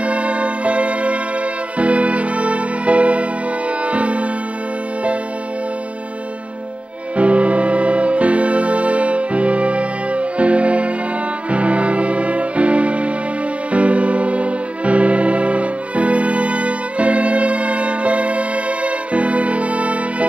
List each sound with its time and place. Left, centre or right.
0.0 s music: right
7.2 s music: right